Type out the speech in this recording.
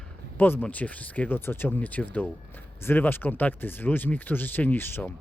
Pozbądź się wszystkiego, co ciągnie cię w dół. Zrywasz kontakty z ludźmi, którzy cię niszczą.